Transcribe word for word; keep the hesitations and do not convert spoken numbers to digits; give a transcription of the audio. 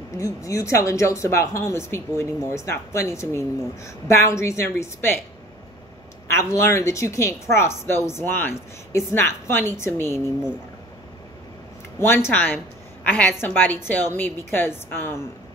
You, you telling jokes about homeless people anymore. It's not funny to me anymore. Boundaries and respect. I've learned that you can't cross those lines. It's not funny to me anymore. One time I had somebody tell me because, um,